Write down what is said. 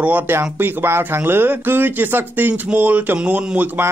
ទាំងពីរក្បាលខាងលើគឺជាសត្វខ្ទីងឈ្មោលចំនួនមួយក្បាល។